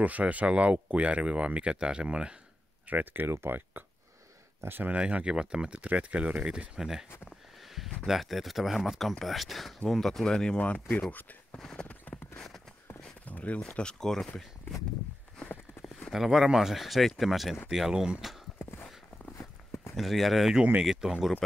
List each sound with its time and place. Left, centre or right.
0.0 s speech: right
2.9 s speech: right
3.3 s speech: right
4.9 s speech: right
8.1 s speech: centre
10.6 s speech: left
11.6 s speech: centre
13.3 s speech: left; by 14.4 s centre
16.1 s speech: centre
20.0 s speech: centre